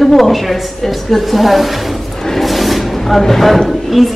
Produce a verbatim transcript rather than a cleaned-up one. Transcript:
The water is, is good to have on, on easy.